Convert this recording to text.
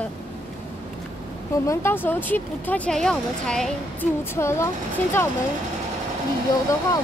我们到时候去 Putrajaya，我们才租车咯。现在我们旅游的话。